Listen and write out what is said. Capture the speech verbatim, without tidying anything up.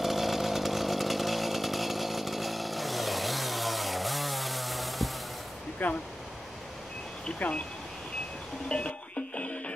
Keep coming. Keep coming.